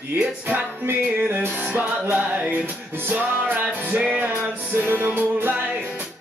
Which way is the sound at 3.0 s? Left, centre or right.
Right.